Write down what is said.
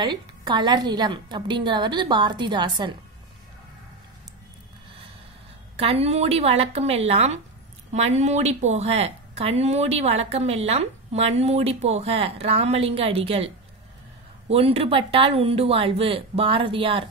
Colour நிலம் அப்படிங்கிறவர் பாரதிதாசன். கண்மூடி வழக்கமெல்லாம் மண்மூடி போக, கண்மூடி வழக்கமெல்லாம் மண்மூடி போக ராமலிங்க அடிகள். ஒன்றுபட்டால் உண்டு வாழ்வு பாரதியார்.